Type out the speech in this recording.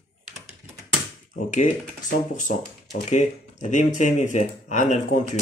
OK، 100%. OK، هذه متفاهمين فيها. عندنا ال contenu.